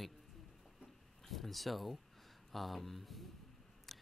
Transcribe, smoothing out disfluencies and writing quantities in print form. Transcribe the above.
And so,